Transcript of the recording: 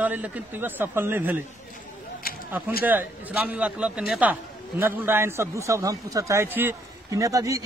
लेकिन तैयो सफल नहीं भेलै। अखन तऽ इस्लामी युवा क्लब के नेता नजमुल रायन से दू शब्द हम पूछऽ चाहै छी कि नेताजी।